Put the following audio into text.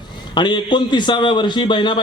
आणि 29व्या वर्षी बहिणाबाई.